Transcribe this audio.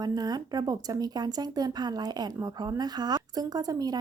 วันนั้น ระบบจะมีการแจ้งเตือนผ่าน LINE แอดหมอพร้อมนะคะ ซึ่งก็จะมีราย